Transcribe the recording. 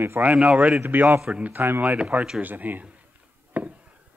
For I am now ready to be offered, and the time of my departure is at hand.